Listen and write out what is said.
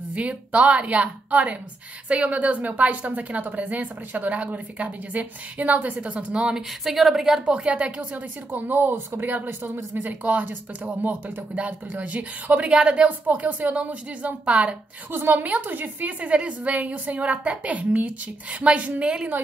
Vitória. Oremos. Senhor, meu Deus, meu Pai, estamos aqui na tua presença para te adorar, glorificar, bendizer, enaltecer teu santo nome. Senhor, obrigado porque até aqui o Senhor tem sido conosco. Obrigado pelas tuas muitas misericórdias, pelo teu amor, pelo teu cuidado, pelo teu agir. Obrigada, Deus, porque o Senhor não nos desampara. Os momentos difíceis, eles vêm e o Senhor até permite, mas nele nós